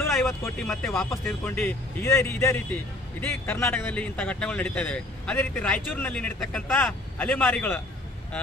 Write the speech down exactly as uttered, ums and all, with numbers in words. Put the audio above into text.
ನೂರ ಐವತ್ತು ಕೋಟಿ ಮತ್ತೆ ವಾಪಸ್ ತೆಗೆದುಕೊಂಡು ಇದೇ ಇದೇ ರೀತಿ ಇಡೀ ಕರ್ನಾಟಕದಲ್ಲಿ ಇಂಥ ಘಟನೆಗಳು ನಡೀತಾ ಇದ್ದಾವೆ. ಅದೇ ರೀತಿ ರಾಯಚೂರಿನಲ್ಲಿ ನಡೀತಕ್ಕಂಥ ಅಲೆಮಾರಿಗಳು.